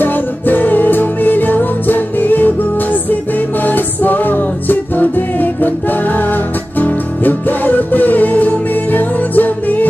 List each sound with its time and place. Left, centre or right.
0.0 s music: left